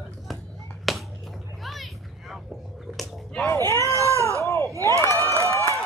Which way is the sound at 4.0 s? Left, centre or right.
Right.